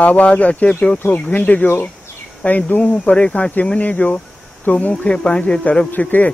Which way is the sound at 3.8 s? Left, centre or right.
Left.